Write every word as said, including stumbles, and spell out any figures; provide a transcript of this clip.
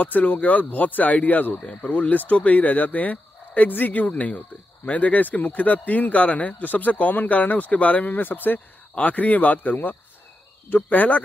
बहुत से लोगों के पास बहुत से आइडियाज़ होते हैं, पर वो लिस्टों पे ही रह जाते हैं, एग्जीक्यूट नहीं होते। मैंने देखा इसके मुख्यतः तीन कारण हैं। जो सबसे कॉमन कारण है उसके बारे में मैं सबसे आखिरी में बात करूंगा। जो पहला